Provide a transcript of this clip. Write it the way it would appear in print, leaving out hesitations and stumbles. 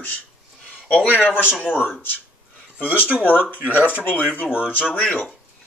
All we have are some words. For this to work, you have to believe the words are real.